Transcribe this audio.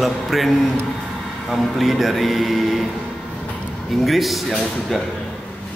Brand ampli dari Inggris yang sudah.